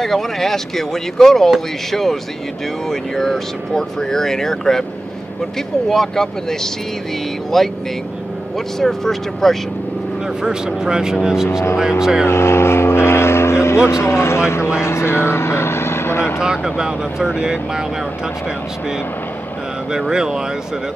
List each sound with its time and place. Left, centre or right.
0.0 s speech: centre
5.9 s speech: centre
10.4 s speech: centre
12.3 s speech: left
16.3 s speech: centre
19.9 s speech: centre